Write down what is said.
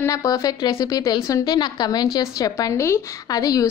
నా perfect recipe తెలుసుంటే నాకు కమెంట్ చేసి చెప్పండి, అది యూజ్.